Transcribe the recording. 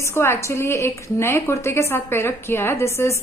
इसको एक्चुअली एक नए कुर्ते के साथ पेयरअप किया है। This is